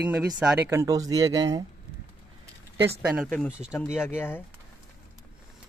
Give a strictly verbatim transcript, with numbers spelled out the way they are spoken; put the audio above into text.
में भी सारे कंट्रोल्स दिए गए हैं। टच पैनल पे म्यूजिक सिस्टम दिया गया है।